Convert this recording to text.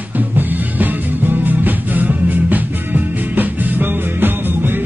I wish I was a rolling stone, rolling all the way.